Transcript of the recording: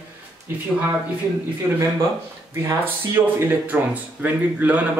If you remember, we have sea of electrons. When we learn about